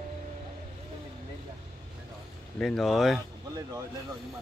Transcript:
Lên rồi. Cũng có lên rồi nhưng mà.